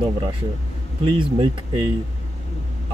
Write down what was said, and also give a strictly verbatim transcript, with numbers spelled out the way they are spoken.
Of Russia, please make a.